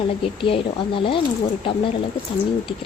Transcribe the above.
நல்லா கெட்டியாயிடும். அதனால் நான் ஒரு டம்ளர் அளவுக்கு தண்ணி ஊற்றிக்கிறேன்.